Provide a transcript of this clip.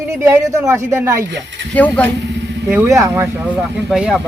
બેહી રહ્યો તો વાસીદાર ના આવી ગયા. કેવું કર્યું? એવું યા વાં શરૂ રાખીને ભાઈ આ.